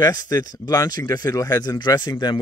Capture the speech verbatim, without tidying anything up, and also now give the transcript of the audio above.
Suggested blanching the fiddleheads and dressing them.